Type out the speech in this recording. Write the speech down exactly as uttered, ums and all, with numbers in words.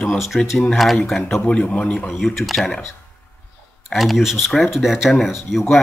Demonstrating how you can double your money on YouTube channels, and you subscribe to their channels, you go.